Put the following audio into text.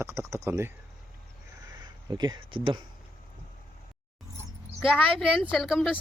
తక్ తక్ తక్ ఉంది. ఓకే, చూద్దాం. Hi friends, welcome to.